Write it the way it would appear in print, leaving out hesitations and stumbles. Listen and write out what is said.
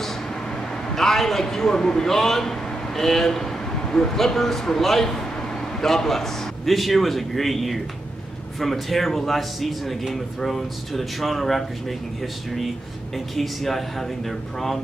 I, like you, are moving on, and we're Clippers for life. God bless. This year was a great year. From a terrible last season of Game of Thrones to the Toronto Raptors making history and KCI having their prom.